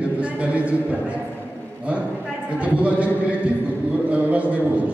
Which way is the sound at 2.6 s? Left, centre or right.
Right.